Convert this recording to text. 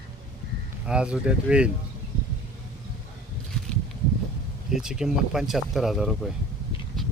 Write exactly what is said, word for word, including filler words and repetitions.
आज उद्यात वेईल. हिची किंमत पंच्याहत्तर हजार रुपये.